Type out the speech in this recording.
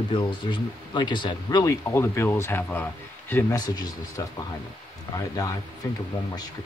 Bills, there's, like I said, really all the bills have hidden messages and stuff behind them. All right, now I think of one more script.